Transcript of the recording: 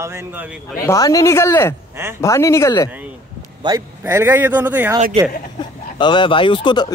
बाहर नहीं निकल रहे, बाहर नहीं निकल रहे भाई, फैल गए ये दोनों तो यहाँ आके। अबे भाई उसको तो।